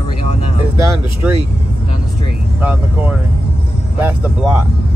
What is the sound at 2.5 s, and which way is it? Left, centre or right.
Speech, centre.